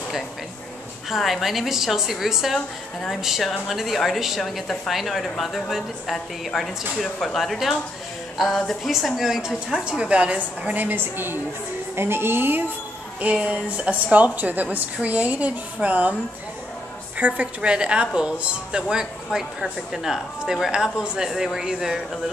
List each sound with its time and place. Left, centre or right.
1.1 s speech: centre
9.8 s a woman's voice: centre; by 12.7 s right
13.2 s a woman's voice: right
17.2 s a woman's voice: right; by 22.2 s centre